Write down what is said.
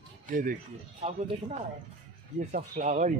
ये देखिए, आपको देखना है, ये सब फ्लावर ही।